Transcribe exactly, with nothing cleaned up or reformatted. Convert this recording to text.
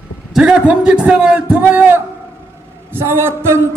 제가 공직생활을 통하여 싸웠던.